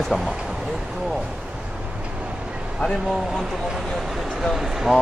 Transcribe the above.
ですか、まあれも本当ものによって違うんですけど。